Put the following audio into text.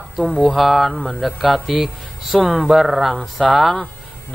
Tumbuhan mendekati sumber rangsang.